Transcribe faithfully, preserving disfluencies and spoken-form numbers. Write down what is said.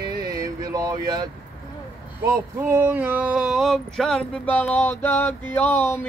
Vilayət. Qopub kərbi bəlada qiyam.